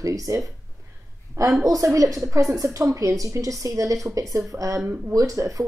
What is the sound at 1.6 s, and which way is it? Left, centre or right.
Speech, right.